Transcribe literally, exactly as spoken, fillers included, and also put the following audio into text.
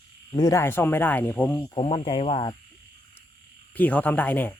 รื้อได้ซ่อมไม่ได้เนี่ยผมผมมั่นใจว่า พี่เขาทำได้แน่